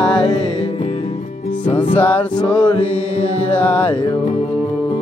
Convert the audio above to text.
संसार छोडी आयो।